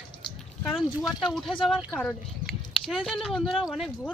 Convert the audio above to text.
কারণ জোয়ারটা উঠে যাওয়ার কারণে। সেই জন্য বন্ধুরা অনেক ভোর।